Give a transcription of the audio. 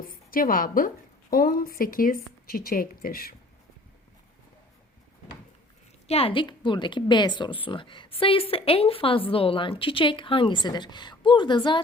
Cevabı 18 çiçektir. Geldik buradaki B sorusuna. Sayısı en fazla olan çiçek hangisidir? Burada zaten